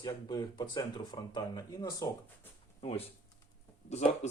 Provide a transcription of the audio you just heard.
Якби по центру фронтальна. І носок. Ось.